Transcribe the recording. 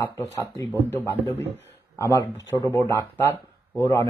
ছাত্র ছাত্রী, বন্ধু বান্ধবী, আমার ছোট বউ ডাক্তার, ওর অনেক।